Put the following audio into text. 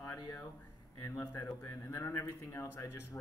Audio and left that open. And then on everything else, I just